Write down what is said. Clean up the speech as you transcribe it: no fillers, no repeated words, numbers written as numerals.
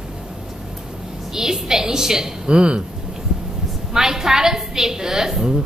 Is technician. My current status.